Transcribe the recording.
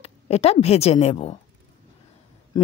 এটা ভেজে নেব।